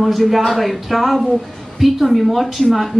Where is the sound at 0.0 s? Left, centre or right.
Centre.